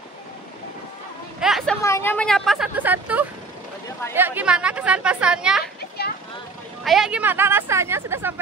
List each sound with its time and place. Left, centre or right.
1.4 s a woman's voice: centre
5.8 s children playing: left
6.8 s speech: centre